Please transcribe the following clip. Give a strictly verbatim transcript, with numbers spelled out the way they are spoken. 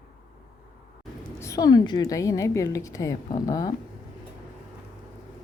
Sonuncuyu da yine birlikte yapalım.